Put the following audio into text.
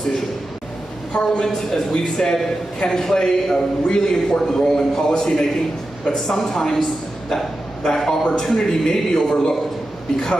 Decision. Parliament, as we've said, can play a really important role in policymaking, but sometimes that opportunity may be overlooked because